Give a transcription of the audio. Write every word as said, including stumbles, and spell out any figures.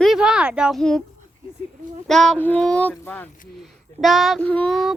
เฮ้ยพ่อ ดอกฮูบ ดอกฮูบ เป็นบ้านที่ ดอกฮูบ